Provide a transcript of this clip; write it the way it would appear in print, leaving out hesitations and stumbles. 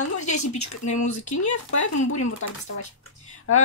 Ну, здесь эпичной музыки нет, поэтому будем вот так доставать.